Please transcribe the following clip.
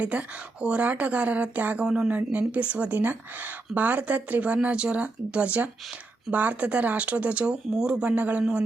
ಹೋರಾಟಗಾರರ ತ್ಯಾಗವನ್ನು ನೆನಪಿಸುವ ದಿನ. ಭಾರತ ತ್ರಿವರ್ಣ ಧ್ವಜ. ಭಾರತದ ರಾಷ್ಟ್ರಧ್ವಜವು ಮೂರು ಬಣ್ಣಗಳನ್ನು.